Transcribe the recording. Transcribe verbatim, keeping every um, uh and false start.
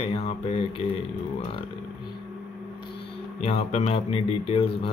यहाँ पे के you are, यहाँ पे मैं अपनी डिटेल्स भर।